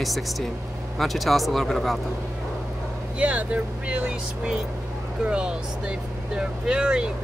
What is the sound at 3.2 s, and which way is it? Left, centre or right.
Speech, centre.